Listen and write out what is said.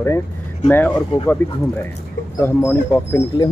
रहे हैं। मैं और कोको अभी घूम रहे हैं, तो हम मॉर्निंग वॉक पे निकले।